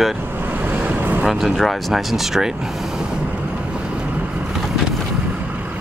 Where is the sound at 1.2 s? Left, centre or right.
Centre.